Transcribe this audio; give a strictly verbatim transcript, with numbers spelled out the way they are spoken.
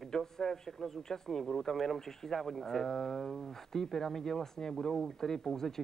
Kdo se všechno zúčastní? Budou tam jenom čeští závodníci? V té pyramidě vlastně budou tedy pouze čeští.